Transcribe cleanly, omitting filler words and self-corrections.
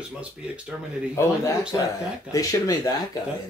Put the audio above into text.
Must be exterminated. He kind of looks like that guy. They should have made that guy.